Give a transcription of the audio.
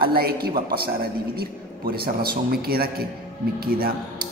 A la X va a pasar a dividir. Por esa razón me queda que me queda.